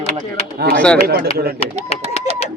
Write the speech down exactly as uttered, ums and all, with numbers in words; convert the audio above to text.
ఇటు సైడ్. చూడండి.